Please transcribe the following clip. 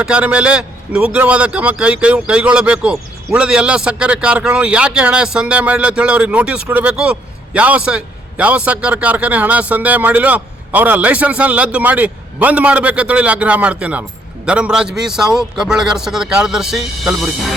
ಕಾರ್ಖಾನೆ ಮೇಲೆ ಉಗ್ರವಾದ ಕ್ರಮ ಕೈಗೊಳ್ಳಬೇಕು. ಉಳಿದ ಎಲ್ಲ ಸಕ್ಕರೆ ಕಾರ್ಖಾನೆಗಳು ಯಾಕೆ ಹಣ ಸಂದಾಯ ಮಾಡಿಲ್ಲ ಅಂತ ಹೇಳಿ ಅವ್ರಿಗೆ ನೋಟಿಸ್ ಕೊಡಬೇಕು. ಯಾವ ಸಕ್ಕರೆ ಕಾರ್ಖಾನೆ ಹಣ ಸಂದಾಯ ಮಾಡಿಲ್ಲೋ ಅವರ ಲೈಸೆನ್ಸನ್ನು ರದ್ದು ಮಾಡಿ ಬಂದ್ ಮಾಡಬೇಕಂತೇಳಿ ಇಲ್ಲಿ ಆಗ್ರಹ ಮಾಡ್ತೇನೆ ನಾನು. ಧರ್ಮರಾಜ್ ಬಿ ಸಾವು, ಕಬ್ಬು ಬೆಳೆಗಾರ ಸಂಘದ ಕಾರ್ಯದರ್ಶಿ, ಕಲಬುರಗಿ.